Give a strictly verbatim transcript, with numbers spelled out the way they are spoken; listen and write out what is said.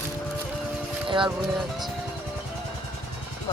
এবার বোঝা যাচ্ছে।